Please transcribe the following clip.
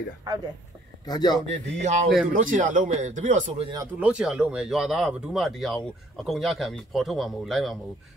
ဟုတ်တယ် ဒါကြောင့် ဒီဟာကိုသူလှုပ်ချင်တာလုံးမယ်တပည့်တော်ဆိုလို့ချင်တာသူလှုပ်ချင်တာလုံးမယ်ရွာသားကဘယ်သူမှဒီဟာကိုအကုန်ကြခံပြီးဖော်ထုတ်မှာမဟုတ်လိုက်မှာမဟုတ်။